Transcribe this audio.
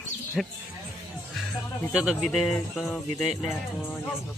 ᱱᱤᱛᱚᱜ ᱫᱚ ᱵᱤᱫᱟᱹᱭ ᱠᱚ ᱵᱤᱫᱟᱹᱭᱮᱫ ᱞᱮᱭᱟ ᱠᱚ, ᱧᱮᱞ ᱠᱚ᱾